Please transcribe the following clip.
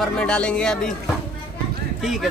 में डालेंगे अभी, ठीक है।